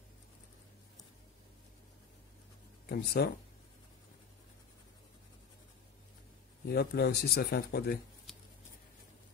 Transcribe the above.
Comme ça. Et hop, là aussi ça fait un 3D.